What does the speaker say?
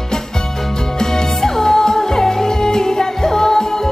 설레이다.